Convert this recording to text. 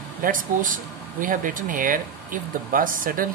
Let's suppose we have written here, if the bus suddenly